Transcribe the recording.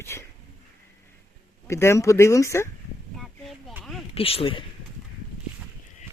Підемо подивимося? Так, ідемо. Пішли.